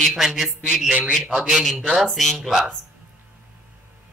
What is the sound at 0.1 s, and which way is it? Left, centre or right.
A man's voice, centre.